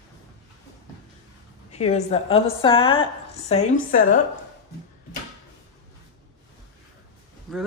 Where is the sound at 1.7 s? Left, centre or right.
Centre.